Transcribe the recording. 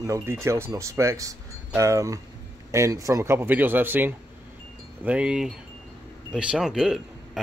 No details, no specs. And from a couple videos I've seen, they sound good.